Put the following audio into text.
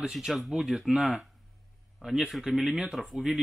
Сейчас будет на несколько миллиметров увеличить.